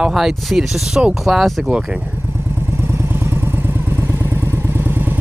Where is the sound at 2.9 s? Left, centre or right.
Right.